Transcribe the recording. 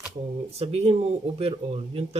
Kung sabihin mo overall, yun.